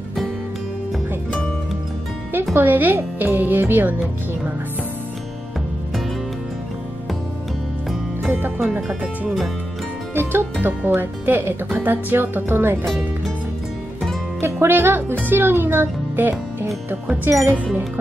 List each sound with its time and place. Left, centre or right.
2.5 s speech: right
8.3 s speech: right
8.6 s speech: right
10.1 s a child's voice: right
14.4 s a child's voice: right
17.3 s speech: right